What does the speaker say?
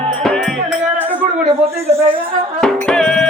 అనుకుడు కూడా పోతే.